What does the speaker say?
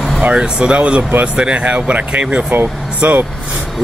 All right, so that was a bus. They didn't have what I came here for. So